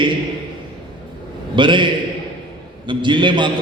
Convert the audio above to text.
ಬರೇ ನಮ್ಮ ಜಿಲ್ಲೆ ಮಾತ್ರ.